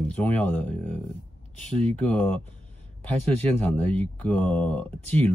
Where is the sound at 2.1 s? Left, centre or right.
Centre.